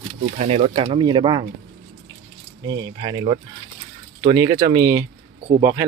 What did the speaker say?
ดูภายในรถกันว่ามีอะไรบ้าง นี่ภายในรถ ตัวนี้ก็จะมีcool box ให้